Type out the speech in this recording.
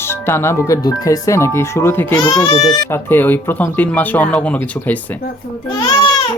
টানা বুকের দুধ খাইছে নাকি শুরু থেকে বুকের দুধের সাথে ওই প্রথম 3 মাসে অন্য কোনো কিছু খাইছে? প্রথম 3 মাস।